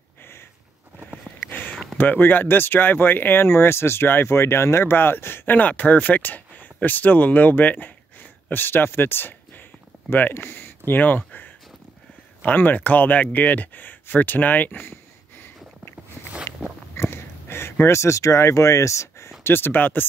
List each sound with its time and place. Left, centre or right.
1.4 s a sound: left
2.0 s speech: left
14.9 s sniff: left
16.6 s biting: right
16.9 s a sound: left
19.4 s speech: left